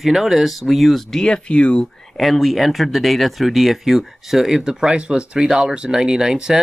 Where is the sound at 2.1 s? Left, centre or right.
Centre.